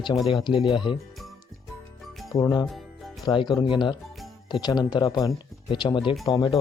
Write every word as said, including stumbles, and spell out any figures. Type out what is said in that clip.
याच्यामध्ये घातलेली आहे. पूर्ण फ्राय करून घेणार. त्याच्यानंतर आपण याच्यामध्ये टॉमॅटो.